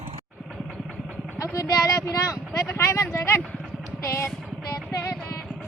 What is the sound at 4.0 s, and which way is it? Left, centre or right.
Music, left.